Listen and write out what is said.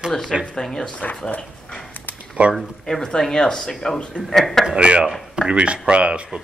Plus everything else they say. Pardon? Everything else that goes in there. Yeah, you'd be surprised what